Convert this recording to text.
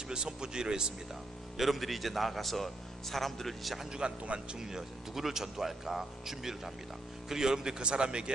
선포주의로 했습니다. 여러분들이 이제 나아가서 사람들을 이제 한 주간 동안 정리해서 누구를 전도할까 준비를 합니다. 그리고 여러분들이 그 사람에게.